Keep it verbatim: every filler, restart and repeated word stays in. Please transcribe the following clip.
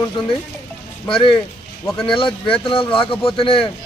ఉంటుంది. మరి ఒక నెల వేతనాలు రాకపోతేనే.